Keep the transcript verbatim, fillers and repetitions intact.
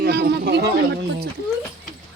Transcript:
వీటిని పట్టుకోవచ్చు.